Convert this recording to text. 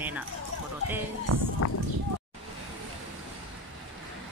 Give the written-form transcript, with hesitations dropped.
なところです。